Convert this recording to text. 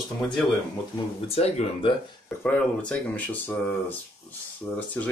Что мы делаем, вот мы вытягиваем, да, как правило, вытягиваем еще с растяжением.